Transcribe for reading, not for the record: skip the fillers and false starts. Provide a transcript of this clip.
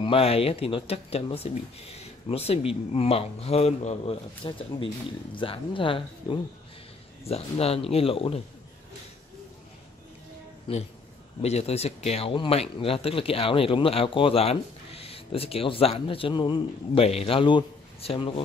Mài á, thì nó chắc chắn nó sẽ bị mỏng hơn và chắc chắn bị giãn ra, đúng không? Giãn ra những cái lỗ này. Này, bây giờ tôi sẽ kéo mạnh ra, tức là cái áo này đúng là áo co giãn. Tôi sẽ kéo giãn ra cho nó bể ra luôn, xem nó có.